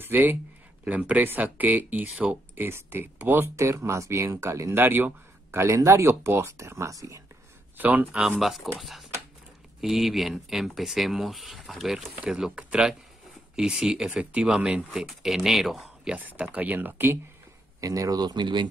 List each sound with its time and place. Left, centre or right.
0.0 s speech: right
2.5 s speech: right
3.5 s speech: right
4.8 s speech: right
5.5 s speech: right
6.9 s speech: right
7.7 s speech: right
8.4 s speech: centre
16.2 s speech: right
17.7 s speech: right